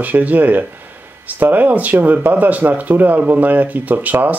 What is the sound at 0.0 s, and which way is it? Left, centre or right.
Speech, right.